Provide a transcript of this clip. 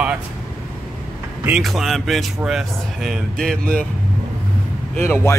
Incline bench press and deadlift, it'll wipe.